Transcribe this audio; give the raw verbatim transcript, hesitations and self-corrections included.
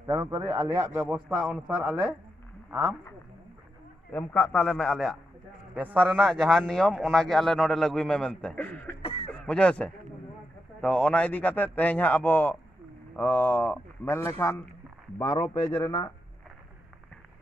तेणुकरी आलेयाᱜ ᱵᱮᱵᱚᱥᱛᱷᱟ ᱚᱱᱩᱥᱟᱨ ᱟᱞᱮ ᱟᱢ ᱮᱢ ᱠᱟᱜ ᱛᱟᱞᱮ ᱢᱮ ᱟᱞᱮᱭᱟᱜ ᱯᱮᱥᱟ ᱨᱮᱱᱟᱜ ᱡᱟᱦᱟᱸ ᱱᱤᱭᱚᱢ ᱚᱱᱟᱜᱮ ᱟᱞᱮ ᱱᱚᱰᱮ ᱞᱟᱹᱜᱩᱭ ᱢᱮ ᱢᱮᱱᱛᱮ, ᱵᱩᱡᱷᱟᱹᱣ ᱥᱮ? ᱛᱚ ᱚᱱᱟ ᱤᱫᱤ ᱠᱟᱛᱮ ᱛᱮᱦᱮᱧ ᱦᱟᱸᱜ ᱟᱵᱚ ᱢᱮᱱ ᱞᱮᱠᱷᱟᱱ ᱵᱟᱨᱚ ᱯᱮᱡᱽ ᱨᱮᱱᱟᱜ।